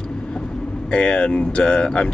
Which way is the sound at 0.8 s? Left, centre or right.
Centre.